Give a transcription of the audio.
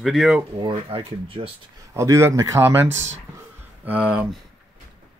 Video, or I'll do that in the comments.